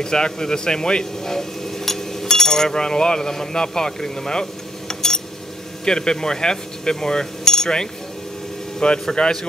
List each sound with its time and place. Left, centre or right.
0.0 s speech: centre